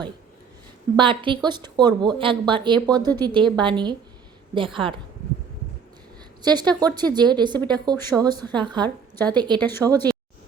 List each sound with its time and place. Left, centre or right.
0.9 s a woman's voice: right
6.4 s a woman's voice: centre
9.6 s speech: centre